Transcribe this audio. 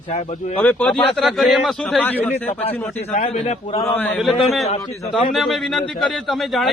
સાહેબ, હજુ હવે પદયાત્રા કરી એમાં શું થઈ ગયું? પછી નોટિસ સાહેબ, એને પુરાવા એટલે તમને અમે વિનંતી કરીએ, તમે જાણી.